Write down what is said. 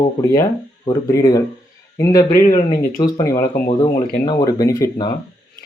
போகக்கூடிய ஒரு ப்ரீடுகள். இந்த ப்ரீடுகளை நீங்கள் சூஸ் பண்ணி வளர்க்கும் போது உங்களுக்கு என்ன ஒரு பெனிஃபிட்னா,